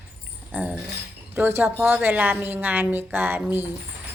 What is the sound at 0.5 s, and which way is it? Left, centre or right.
Speech, right.